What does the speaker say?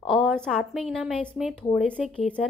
और साथ में ही ना मैं इसमें थोड़े से केसर